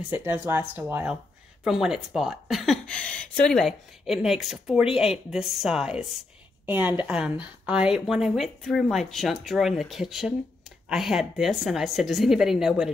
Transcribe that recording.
Because it does last a while from when it's bought. So anyway, it makes 48 this size. And when I went through my junk drawer in the kitchen, I had this, and I said, does anybody know what it